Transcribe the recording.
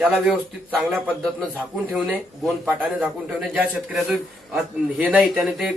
त्याला व्यवस्थित चांगल्या पद्धतीनं झाकून ठेवणे, गोणपाटाने झाकून ठेवणे. ज्या शेतकऱ्याचं हे नाही त्याने ते.